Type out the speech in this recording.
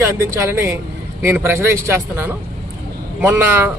అందించాలని నేను ప్రెషరైజ్ చేస్తున్నాను. మొన్న